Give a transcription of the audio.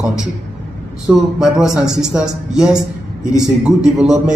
Country. So, my brothers and sisters, yes, it is a good development.